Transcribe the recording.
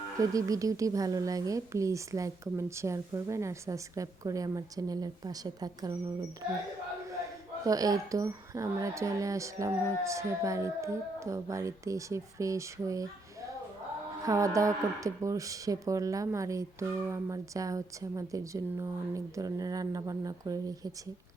যদি ভিডিওটি ভালো লাগে please like, comment, share করবেন আর সাবস্ক্রাইব করে আমার চ্যানেলের পাশে থাকার অনুরোধ রইল। তো এই তো আমরা চলে আসলাম হচ্ছে বাড়িতে। তো বাড়িতে এসে ফ্রেশ হয়ে খাওয়া দাওয়া করতে বসে পড়লাম। আর এই তো আমার যা হচ্ছে আমাদের জন্য অনেক ধরনের রান্না বান্না করে রেখেছে।